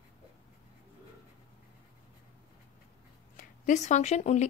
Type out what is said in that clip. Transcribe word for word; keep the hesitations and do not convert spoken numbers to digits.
This function only